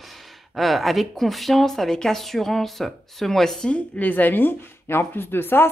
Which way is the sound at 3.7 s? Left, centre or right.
Left.